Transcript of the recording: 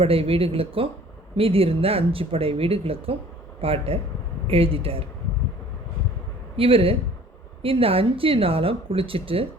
படை வீடுகளுக்கும் மீதி இருந்த 5 படை வீடுகளுக்கும் பாட்டை எழுதிட்டார். இவர் இந்த 5 நாளும் குளிச்சுட்டு.